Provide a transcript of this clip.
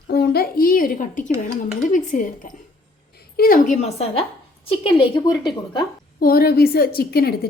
അതുകൊണ്ട് ഈ ഒരു കട്ടിക്ക് വേണം നമ്മളിത് മിക്സ് ചെയ്തെടുക്കാൻ. ഇനി നമുക്ക് ഈ മസാല ചിക്കനിലേക്ക് പുരട്ടി കൊടുക്കാം. ഓരോ പീസ് ചിക്കൻ എടുത്തിട്ട്.